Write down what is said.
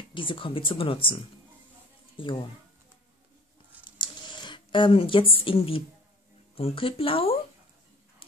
diese Kombi zu benutzen. Jo. Jetzt irgendwie dunkelblau.